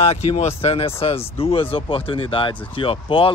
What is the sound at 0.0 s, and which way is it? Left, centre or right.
Speech, centre.